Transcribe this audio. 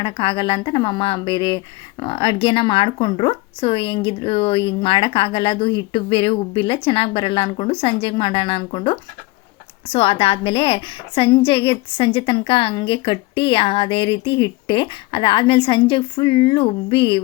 ಮಾಡೋಕ್ಕಾಗಲ್ಲ ಅಂತ ನಮ್ಮಮ್ಮ ಬೇರೆ ಅಡುಗೆನ ಮಾಡಿಕೊಂಡ್ರು. ಸೊ ಹೆಂಗಿದ್ರು ಹಿಂಗೆ ಮಾಡೋಕ್ಕಾಗಲ್ಲ, ಅದು ಹಿಟ್ಟು ಬೇರೆ ಉಬ್ಬಿಲ್ಲ, ಚೆನ್ನಾಗಿ ಬರಲ್ಲ ಅಂದ್ಕೊಂಡು ಸಂಜೆಗೆ ಮಾಡೋಣ ಅಂದ್ಕೊಂಡು. ಸೊ ಅದಾದಮೇಲೆ ಸಂಜೆ ತನಕ ಹಂಗೆ ಕಟ್ಟಿ ಅದೇ ರೀತಿ ಇಟ್ಟೆ. ಅದಾದಮೇಲೆ ಸಂಜೆಗೆ ಫುಲ್ಲು ಉಬ್ಬಿ.